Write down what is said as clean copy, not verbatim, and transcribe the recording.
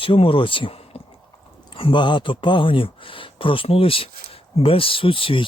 В цьому році багато пагонів проснулись без суцвіть.